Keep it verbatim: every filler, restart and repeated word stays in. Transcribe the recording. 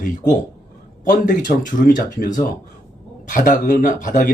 돼 있고 번데기처럼 주름이 잡히면서 바닥이나 바닥이.